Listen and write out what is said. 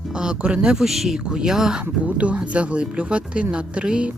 Кореневу шийку я буду заглиблювати на 3.